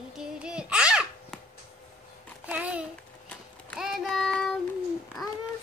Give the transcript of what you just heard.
Do do ah! And I don't.